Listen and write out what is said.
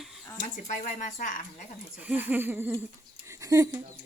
มันสิไปไวมาซ่าหันแล้วกันให้สดน้ำ